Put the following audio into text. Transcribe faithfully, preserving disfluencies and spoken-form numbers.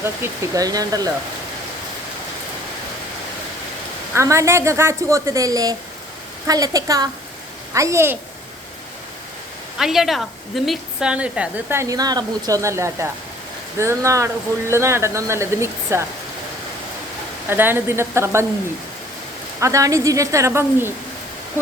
കിട്ടിക്കഴിഞ്ഞാണ്ടല്ലോ. അമ്മ കാച്ചു കോത്തതല്ലേ കള്ളത്തെക്ക അല്ലേ? അല്ലടാ. ഇത് മിക്സാണ് കേട്ടാ. ഇത് തനി നാടൻ പൂച്ചൊന്നല്ല കേട്ടാ. ഇത് നാട ഫുള്ള് നാടനൊന്നല്ല, ഇത് മിക്സാ. അതാണ് ഇതിനത്ര ഭംഗി. അതാണ് ഇതിനെത്ര ഭംഗി.